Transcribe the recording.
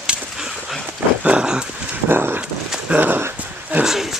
Oh, jeez.